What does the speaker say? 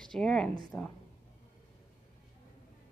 Year and stuff.